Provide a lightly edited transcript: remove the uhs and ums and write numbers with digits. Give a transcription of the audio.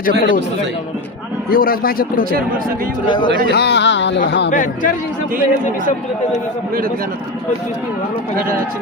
भाजपकडे होतं. युवराज भाजपकडे होते. हा, आलं, हा, बरोबर. चार्जिंग संपलं, ह्याचं बी संपलं, त्याचं बी संपलं. 25-30 हजार लोकांनी.